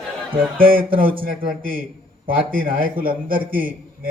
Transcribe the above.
పెద్ద ఎత్తున వచ్చినటువంటి పార్టీ నాయకులందరికీ.